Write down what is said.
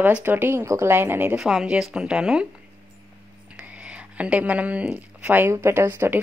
Flowers తోటి ఇంకొక line అనేది ఫామ్ చేసుకుంటాను. అంటే మనం 5 పెటల్స్ తోటి.